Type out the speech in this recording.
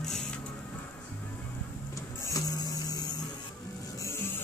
(no speech)